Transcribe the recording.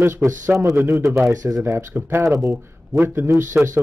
List with some of the new devices and apps compatible with the new system.